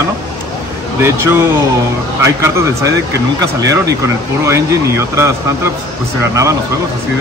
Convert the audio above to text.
De hecho, hay cartas del side que nunca salieron y con el puro engine y otras hand traps pues se ganaban los juegos, así.